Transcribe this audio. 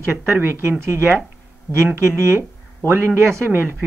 75 vacancies है, जिनके लिए ऑल इंडिया से मेल।